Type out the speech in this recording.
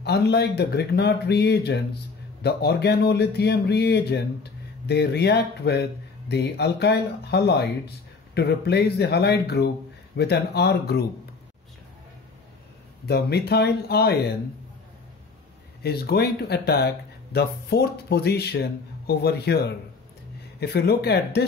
Unlike the Grignard reagents, the organolithium reagent, they react with the alkyl halides to replace the halide group with an R group. The methyl ion is going to attack the fourth position over here. If you look at this